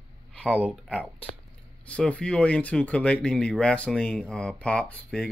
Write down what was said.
hollowed out. So if you are into collecting the wrestling pops,